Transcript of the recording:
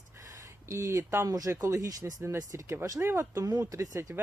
І там уже екологічність не настільки важлива, тому 30В.